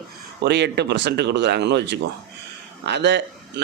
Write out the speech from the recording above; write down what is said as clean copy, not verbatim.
ஒரு 8% கொடுக்குறாங்கன்னு வச்சுக்கோ. அதை.